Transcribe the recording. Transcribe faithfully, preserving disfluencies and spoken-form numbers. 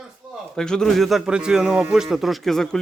Так що, друзі, так працює Нова почта, трошки за.